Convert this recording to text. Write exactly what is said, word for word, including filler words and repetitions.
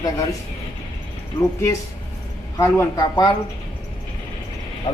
Kita garis lukis haluan kapal.